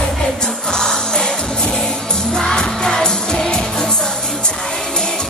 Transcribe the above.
เป็นเจ้าของเต็มที่รักกันดีคนโสดที่ใจดี